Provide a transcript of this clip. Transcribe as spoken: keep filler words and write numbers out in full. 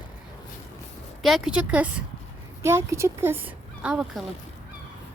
Gel küçük kız. Gel küçük kız. Al bakalım.